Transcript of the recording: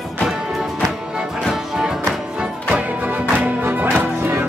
Way, hey, when up she rises, way, hey, when up she